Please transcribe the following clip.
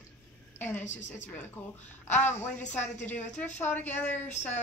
And it's really cool. We decided to do a thrift haul together, so.